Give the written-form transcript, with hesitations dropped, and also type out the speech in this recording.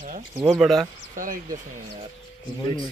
वो बड़ा। सारा एक जैसे है यार।